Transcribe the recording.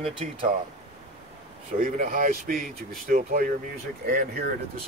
The T-top. So even at high speeds, you can still play your music and hear it at the